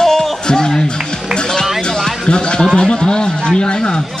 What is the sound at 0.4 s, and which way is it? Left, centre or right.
Music, left.